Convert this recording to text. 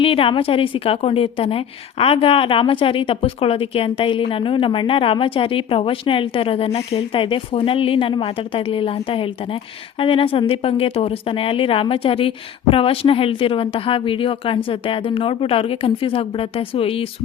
ಇಲ್ಲಿ ರಾಮಾಚಾರಿ ಸಿಕ್ಕಾಕೊಂಡಿರ್ತಾನೆ. ಆಗ ರಾಮಾಚಾರಿ ತಪ್ಪಿಸ್ಕೊಳ್ಳೋದಕ್ಕೆ ಅಂತ ಇಲ್ಲಿ ನಾನು ನಮ್ಮಣ್ಣ ರಾಮಾಚಾರಿ ಪ್ರವಚನ ಹೇಳ್ತಾ ಇರೋದನ್ನು ಕೇಳ್ತಾ ಇದ್ದೆ, ಫೋನಲ್ಲಿ ನಾನು ಮಾತಾಡ್ತಾ ಇರಲಿಲ್ಲ ಅಂತ ಹೇಳ್ತಾನೆ. ಅದನ್ನು ಸಂದೀಪಂಗೆ ತೋರಿಸ್ತಾನೆ. ಅಲ್ಲಿ ರಾಮಾಚಾರಿ ಪ್ರವಚನ ಹೇಳ್ತಿರುವಂತಹ ವಿಡಿಯೋ ಕಾಣಿಸುತ್ತೆ. ಅದನ್ನ ನೋಡ್ಬಿಟ್ಟು ಅವ್ರಿಗೆ ಕನ್ಫ್ಯೂಸ್ ಆಗಿಬಿಡುತ್ತೆ. ಸೊ ಈ.